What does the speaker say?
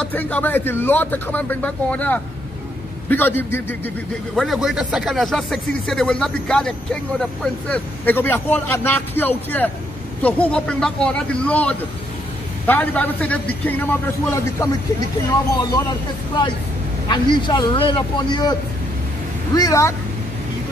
Think about it, the Lord to come and bring back order. Because when you're going to 2 Ezra 16, he said there will not be God, the king or the princess. There's going to be a whole anarchy out here. So who will bring back order? The Lord. The Bible said that the kingdom of this world has become the kingdom of our Lord and his Christ. And he shall reign upon the earth. Read that.